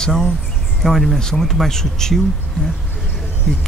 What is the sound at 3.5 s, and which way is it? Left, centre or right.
Speech, centre.